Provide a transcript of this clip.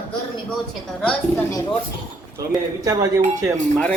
ગરમી બહુ છે તો રસ અને રોટલી. તો અમે વિચારવા જેવું છે મારે.